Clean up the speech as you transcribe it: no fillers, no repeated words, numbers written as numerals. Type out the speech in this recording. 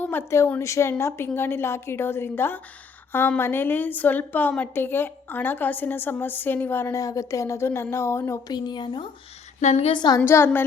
ಮತ್ತು ಹುಣಸೆಹಣ್ಣ ಪಿಂಗಾಣಿಲಿ ಹಾಕಿಡೋದ್ರಿಂದ ಮನೇಲಿ ಸ್ವಲ್ಪ ಮಟ್ಟಿಗೆ ಹಣಕಾಸಿನ ಸಮಸ್ಯೆ ನಿವಾರಣೆ ಆಗುತ್ತೆ ಅನ್ನೋದು ನನ್ನ ಓನ್ ಒಪಿನಿಯನು. ನನಗೆ ಸಂಜೆ ಆದಮೇಲೆ.